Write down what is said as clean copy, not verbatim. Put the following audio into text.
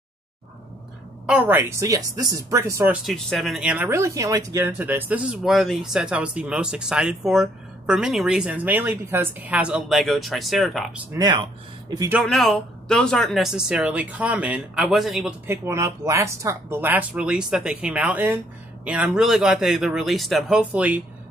Alrighty, so yes, this is Brickasaurus 227, and I really can't wait to get into this. This is one of the sets I was the most excited for many reasons, mainly because it has a Lego Triceratops. Now, if you don't know, those aren't necessarily common. I wasn't able to pick one up last time, the last release that they came out in, and I'm really glad they released them. Hopefully,